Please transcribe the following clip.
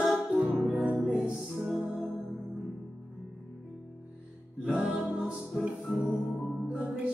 Naturaleza, la más profunda.